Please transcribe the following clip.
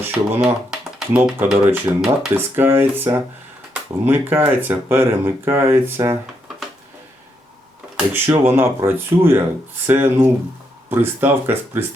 Що вона, кнопка, до речі, натискається, вмикається, перемикається. Якщо вона працює, це, ну, приставка з приставкою.